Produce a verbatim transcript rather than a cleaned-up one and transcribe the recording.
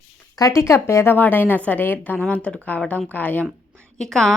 కటిక పేదవాడైనా సరే ధనవంతుడు కావడం ఖాయం. ఇక.